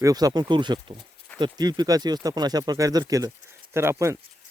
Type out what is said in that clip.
व्यवस्थापन करू शकतो. तर तीळ पिकाचे व्यवस्थापन अशा प्रकारे जर केलं तर आपण.